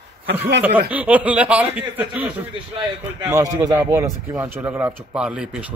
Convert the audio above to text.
Hát leállít. Megnézte csak a súlyt és rájött, hogy nem. Na most igazából arra leszek kíváncsi, hogy legalább csak pár lépés, hogy.